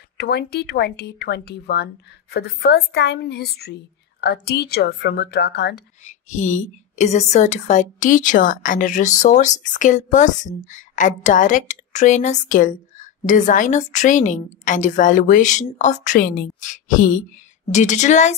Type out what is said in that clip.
2020-21, for the first time in history, a teacher from Uttarakhand. He is a certified teacher and a resource skill person at Direct Trainer Skill, Design of Training and Evaluation of Training. He digitalized.